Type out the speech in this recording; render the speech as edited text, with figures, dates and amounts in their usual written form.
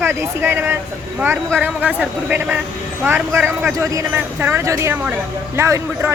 தேசிகாய நம, மாறுமுக அரங்கமகா சர்க்குருபே நம, மாறுமுக அரங்கமகா ஜோதிய நம, சரவண ஜோதிய நமோ நம. எல்லா இன்புற்று.